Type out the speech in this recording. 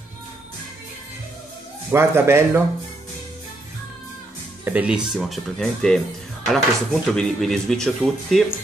Guarda bello, è bellissimo, cioè praticamente. Allora a questo punto ve li switcho tutti.